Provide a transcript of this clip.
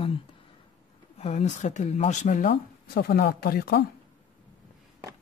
نسخة المارشميلو، سوف نرى الطريقة.